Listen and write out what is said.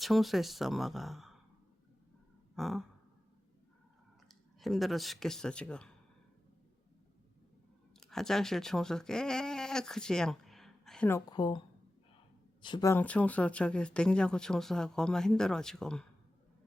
청소했어, 엄마가. 어? 힘들어 죽겠어, 지금. 화장실 청소 깨끗이 그냥 해놓고 주방 청소, 저기 냉장고 청소하고 엄마 힘들어, 지금.